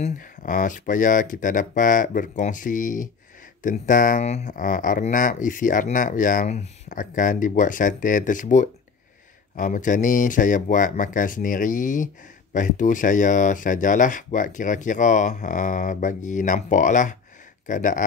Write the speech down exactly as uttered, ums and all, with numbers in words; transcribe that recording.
Uh, supaya kita dapat berkongsi tentang uh, arnab, isi arnab yang akan dibuat sate tersebut. Uh, macam ni saya buat makan sendiri. Lepas tu saya sajalah buat kira-kira uh, bagi nampaklah keadaan.